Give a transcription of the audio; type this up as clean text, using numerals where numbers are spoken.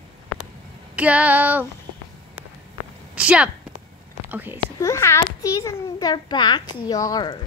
Go. Jump. Okay, so who has these in their backyard?